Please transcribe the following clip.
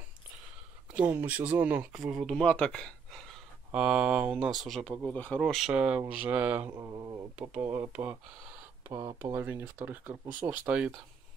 К новому сезону, к выводу маток. А у нас уже погода хорошая, уже по половине вторых корпусов стоит.